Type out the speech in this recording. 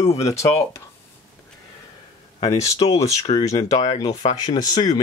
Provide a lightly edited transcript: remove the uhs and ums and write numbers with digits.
Over the top and install the screws in a diagonal fashion, assuming